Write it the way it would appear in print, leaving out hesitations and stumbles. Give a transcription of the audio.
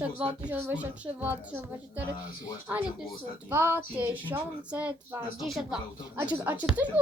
2023, 2024, a nie, to jest 2022. A czy ktoś był